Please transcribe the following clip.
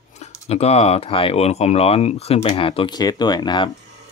แล้วก็ถ่ายโอนความร้อนขึ้นไปหาตัวเคสด้วยนะครับ